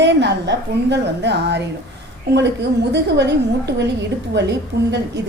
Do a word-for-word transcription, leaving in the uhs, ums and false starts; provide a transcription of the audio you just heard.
நாளில் புண்கள் வந்து ஆறிடும். உங்களுக்கு முதுகு வலி, மூட்டு வலி, இடுப்பு வலி, புண்கள் இது.